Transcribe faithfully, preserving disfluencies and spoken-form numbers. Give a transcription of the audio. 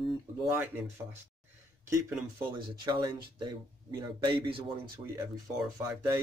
lightning fast. Keeping them full is a challenge. They, you know, babies are wanting to eat every four or five days.